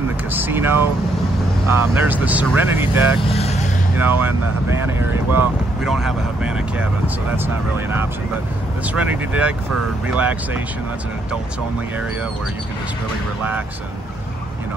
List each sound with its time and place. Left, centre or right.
0.3 s speech: centre
3.3 s vehicle: left
4.0 s speech: centre